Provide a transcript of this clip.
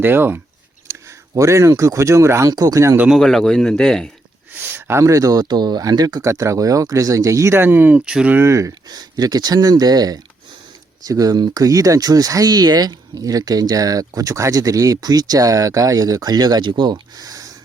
데요. 올해는 그 고정을 않고 그냥 넘어가려고 했는데 아무래도 또 안 될 것 같더라고요. 그래서 이제 2단 줄을 이렇게 쳤는데 지금 그 2단 줄 사이에 이렇게 이제 고추 가지들이 V자가 여기 걸려 가지고.